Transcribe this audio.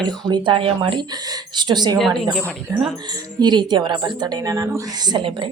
ಉಳಿತಾಯ ಮಾಡಿ ಇಷ್ಟು ಸೇವ್ ಮಾಡಿದ. ಈ ರೀತಿ ಅವರ ಬರ್ತಡೇನ ನಾನು ಸೆಲೆಬ್ರೇಟ್.